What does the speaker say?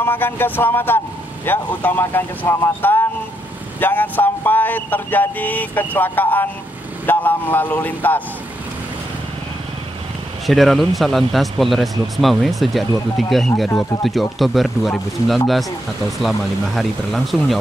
Utamakan keselamatan, ya, utamakan keselamatan, jangan sampai terjadi kecelakaan dalam lalu lintas. Syederalun Satlantas Polres Lhokseumawe sejak 23 hingga 27 Oktober 2019 atau selama 5 hari berlangsungnya.